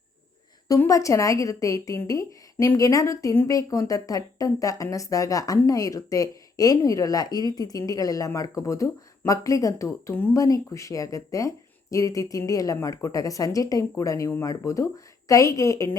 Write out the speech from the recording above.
ತುಂಬ ಚೆನ್ನಾಗಿರುತ್ತೆ ಈ ತಿಂಡಿ. ನಿಮ್ಗೇನಾದ್ರು ತಿನ್ನಬೇಕು ಅಂತ ಥಟ್ಟಂತ ಅನ್ನಿಸ್ದಾಗ ಅನ್ನ ಇರುತ್ತೆ, ಏನೂ ಇರೋಲ್ಲ, ಈ ರೀತಿ ತಿಂಡಿಗಳೆಲ್ಲ ಮಾಡ್ಕೋಬೋದು. ಮಕ್ಕಳಿಗಂತೂ ತುಂಬಾ ಖುಷಿಯಾಗುತ್ತೆ ಈ ರೀತಿ ತಿಂಡಿ ಎಲ್ಲ ಮಾಡಿಕೊಟ್ಟಾಗ. ಸಂಜೆ ಟೈಮ್ ಕೂಡ ನೀವು ಮಾಡ್ಬೋದು. ಕೈಗೆ ಎಣ್ಣೆ.